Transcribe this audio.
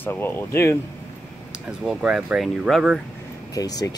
So what we'll do is we'll grab brand new rubber, K6.